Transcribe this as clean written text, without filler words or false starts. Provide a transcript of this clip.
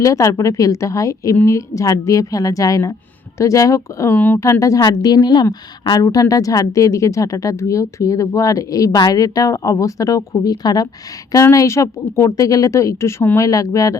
তারপরে ফেলতে হয়, এমনি ঝাড় দিয়ে ফেলা যায় না। তো যাই হোক, উঠানটা ঝাড় দিয়ে নিলাম। আর উঠানটা ঝাড় দিয়ে এদিকে ঝাঁটাটা ধুয়েও ধুয়ে দেবো। আর এই বাইরেটার অবস্থাটাও খুবই খারাপ, কেননা এইসব করতে গেলে তো একটু সময় লাগবে। আর